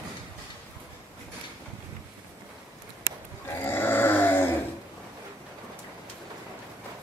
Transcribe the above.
(no speech)